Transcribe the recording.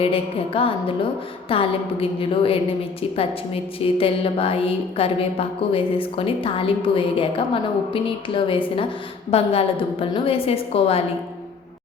వేడెక్కాక అందులో తాలింపు గింజలు, ఎండుమిర్చి, పచ్చిమిర్చి, తెల్లబాయి, కరివేపాకు వేసేసుకొని తాలింపు వేగాక మనం ఉప్పు నీటిలో వేసిన బంగాళదుంపలను వేసేసుకోవాలి.